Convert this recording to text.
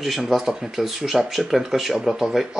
62 stopnie Celsjusza przy prędkości obrotowej.